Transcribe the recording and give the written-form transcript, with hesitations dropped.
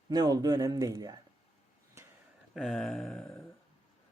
Ne olduğu önemli değil yani.